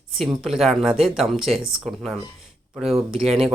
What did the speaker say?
సింపుల్గా అన్నది దమ్ చేసుకుంటున్నాను. ఇప్పుడు బిర్యానీ.